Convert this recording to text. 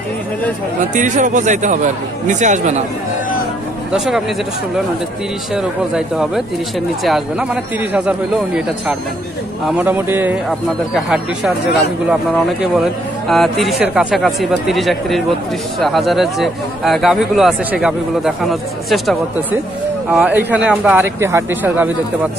30-এর উপর যাইতে হবে আর কি, নিচে আসবে না। দর্শক আপনি যেটা শুনলেন ওটা 30-এর উপর যাইতে হবে, 30-এর নিচে আসবে না, মানে 30,000 হইলেও উনি এটা ছাড়বেন। মোটামুটি আপনাদেরকে হাড্ডিসার যে গাভীগুলো আপনারা অনেকে বলেন 30-এর কাছাকাছি বা 30, 31, 32 হাজারের যে গাভীগুলো আছে সেই গাভীগুলো দেখানোর চেষ্টা করতেছি। এইখানে আমরা আরেকটি হাড্ডিসার গাভী দেখতে পাচ্ছি।